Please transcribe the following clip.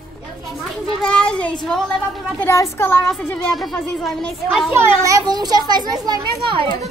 Massa de EVA, gente. Vamos levar pro material escolar massa de EVA pra fazer slime na escola. Aqui, ó, eu levo um, já faz um slime agora.